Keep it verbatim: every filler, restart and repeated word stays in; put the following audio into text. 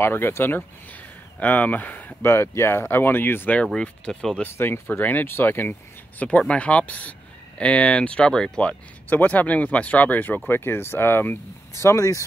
Water gets under. Um, but yeah, I want to use their roof to fill this thing for drainage so I can support my hops and strawberry plot. So what's happening with my strawberries real quick is um, some of these